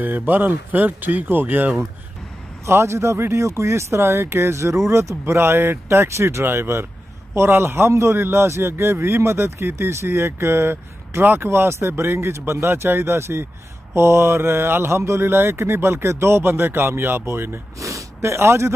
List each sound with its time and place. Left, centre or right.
0.3 s speech: right
2.6 s a man's voice: right
17.7 s snort: right